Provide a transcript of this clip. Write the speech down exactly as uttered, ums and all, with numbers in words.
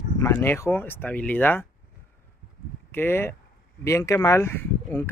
Manejo, estabilidad, que bien que mal un